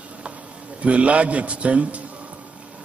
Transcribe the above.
To a large extent,